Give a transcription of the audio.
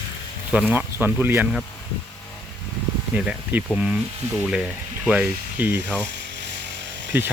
สวนเงาะสวนทุเรียนครับ นี่แหละที่ผมดูแลช่วยพี่เขา พี่